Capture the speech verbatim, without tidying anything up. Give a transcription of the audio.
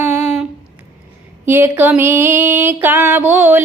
एकमेका बोल.